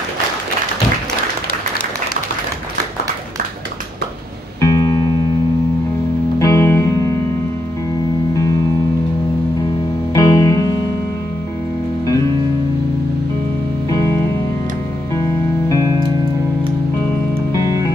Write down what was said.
(no speech)